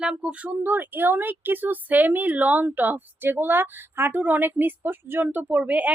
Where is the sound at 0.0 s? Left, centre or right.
Centre.